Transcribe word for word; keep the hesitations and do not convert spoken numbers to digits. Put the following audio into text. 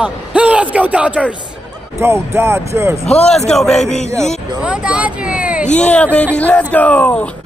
Let's go Dodgers! Go Dodgers! Let's go, baby! Yeah. Go Dodgers! Yeah, baby, let's go!